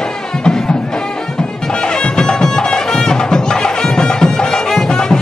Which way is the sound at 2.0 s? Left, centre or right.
Centre.